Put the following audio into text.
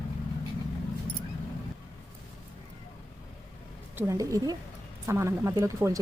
చూడండి, ఇది సమానంగా మధ్యలోకి ఫోల్డ్.